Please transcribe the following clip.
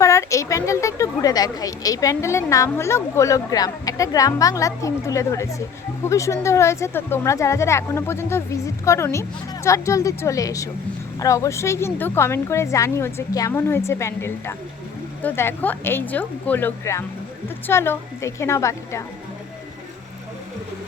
পাড়ার এই প্যান্ডেলটা একটু ঘুরে দেখাই। এই প্যান্ডেলের নাম হলো গোলকগ্রাম। একটা গ্রাম বাংলার থিম তুলে ধরেছে, খুবই সুন্দর হয়েছে। তো তোমরা যারা যারা এখনও পর্যন্ত ভিজিট করোনি, চট জলদি চলে এসো। আর অবশ্যই কিন্তু কমেন্ট করে জানিও যে কেমন হয়েছে প্যান্ডেলটা। তো দেখো এই যে গোলকগ্রাম। তো চলো দেখে নাও বাকিটা।